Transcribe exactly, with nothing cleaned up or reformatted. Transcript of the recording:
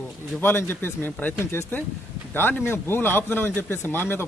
ఇవ్వాలని చెప్పేసి మేము ప్రయత్నం చేస్తే దాన్ని మేము భూములు ఆపుతున్నామని చెప్పేసి మా మీద.